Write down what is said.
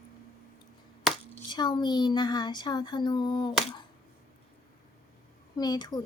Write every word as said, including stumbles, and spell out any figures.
ชาวมีนนะคะ ชาวธนู เมถุน